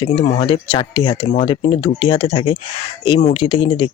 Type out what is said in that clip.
কিন্তু মহাদেব চারটি হাতে, মহাদেব কিন্তু দুটি হাতে থাকে। এই মূর্তিতে কিন্তু।